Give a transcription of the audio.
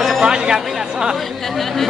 Surprised you got me that song.